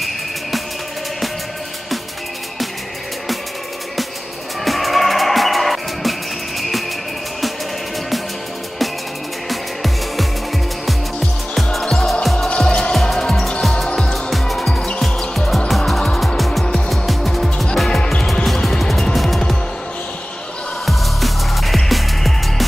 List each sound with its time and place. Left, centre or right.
4.6 s music: centre
9.5 s music: centre
12.4 s music: centre
13.8 s music: centre
15.0 s music: centre
17.8 s music: centre
18.7 s music: centre
20.8 s music: centre